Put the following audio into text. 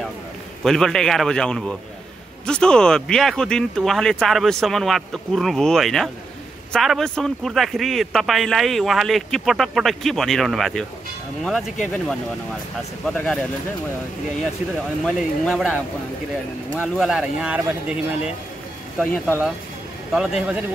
भोलिपल्ट 11 बजे आउनुभयो। जस्तो बिहाको दिन उहाँले 4 बजीसम्म उहाँ कुर्नुभयो होइन, 4 बजीसम्म कुर्दाखेरि तपाईँलाई उहाँले के पटक पटक के भनिरहनु भएको थियो? मलाई चाहिँ केही पनि भन्नु भएन उहाँले खासै। पत्रकारहरूले चाहिँ के अरे यहाँ सिधै मैले उहाँबाट के अरे उहाँ लुगा लाएर यहाँ आएर बसेदेखि मैले त यहाँ तल देखेपछि।